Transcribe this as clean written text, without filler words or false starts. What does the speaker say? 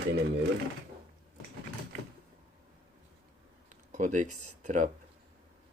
Denemiyorum. Codex Trap.